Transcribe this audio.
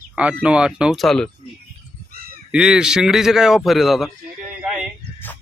8989 चालेल. ही शिंगडीचे काय ऑफर आहे दादा? शिंगडी काय आहे?